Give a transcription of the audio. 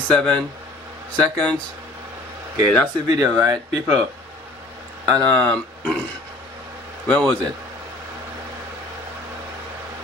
7 seconds. Okay, that's the video, right, people? And when was it?